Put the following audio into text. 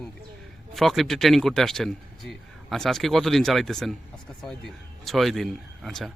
ফ্রকলিফটের training করতে আসছেন? জি। আচ্ছা, আজকে কতদিন চালাইতেছেন? আজকে 6 দিন। 6 দিন। আচ্ছা।